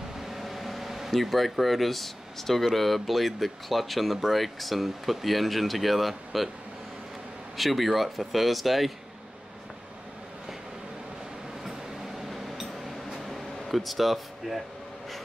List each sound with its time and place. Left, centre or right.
0.2 s speech: centre
7.5 s speech: centre
12.3 s a sound: centre
13.2 s music: centre